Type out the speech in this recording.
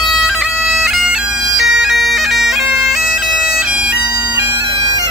(no speech)